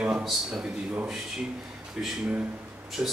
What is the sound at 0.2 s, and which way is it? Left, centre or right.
Speech, centre.